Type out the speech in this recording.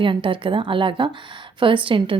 అంటారు కదా, అలాగా ఫస్ట్ ఎంట్రన్స్.